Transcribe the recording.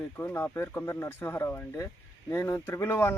మీకు నా పేరు కొమ్మిరి నరసింహారావు అండి. నేను 111.